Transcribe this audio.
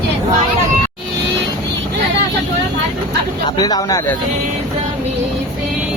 आपले डाव नाही आले अजून.